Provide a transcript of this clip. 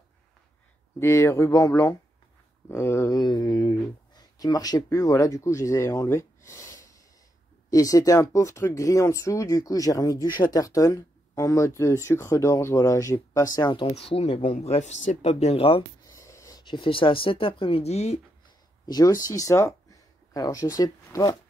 Des rubans blancs qui marchaient plus, voilà, du coup je les ai enlevés. Et c'était un pauvre truc gris en dessous, du coup j'ai remis du Chatterton en mode sucre d'orge, voilà, j'ai passé un temps fou, mais bon, bref, c'est pas bien grave. J'ai fait ça cet après-midi. J'ai aussi ça. Alors je sais pas.